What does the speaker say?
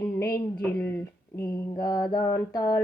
நெஞ்சில் நீங்காதான் தாள்.